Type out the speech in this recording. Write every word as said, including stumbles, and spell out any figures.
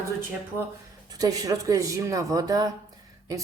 Bardzo ciepło. Tutaj w środku jest zimna woda, więc